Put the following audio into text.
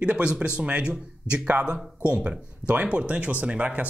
E depois o preço médio de cada compra. Então é importante você lembrar que a